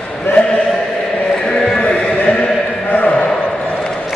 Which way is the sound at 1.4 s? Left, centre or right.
Centre.